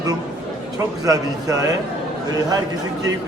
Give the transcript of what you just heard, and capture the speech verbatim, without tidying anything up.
Çok güzel bir hikaye. Ee, Herkesin keyifle